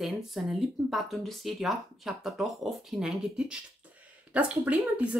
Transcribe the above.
So eine Lippenbutter und ihr seht, ja, ich habe da doch oft hineingeditscht. Das Problem an dieser